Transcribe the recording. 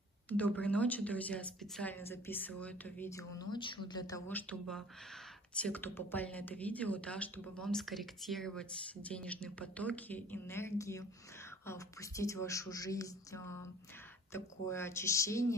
Доброй ночи, друзья! Специально записываю это видео ночью для того, чтобы те, кто попали на это видео, да, чтобы вам скорректировать денежные потоки, энергии, впустить в вашу жизнь такое очищение.